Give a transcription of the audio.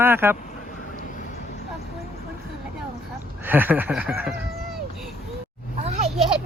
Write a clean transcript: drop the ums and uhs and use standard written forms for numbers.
มากครับ ขอบคุณคุณคือระดงครับ โอ้ยเย็น.